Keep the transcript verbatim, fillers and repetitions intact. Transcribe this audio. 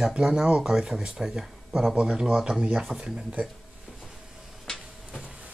Plana o cabeza de estrella, para poderlo atornillar fácilmente.